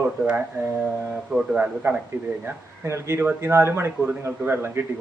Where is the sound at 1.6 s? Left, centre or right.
Centre.